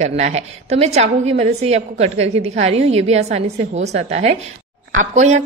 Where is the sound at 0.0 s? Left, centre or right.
Right.